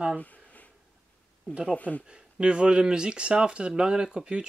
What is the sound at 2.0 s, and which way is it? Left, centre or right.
Speech, right.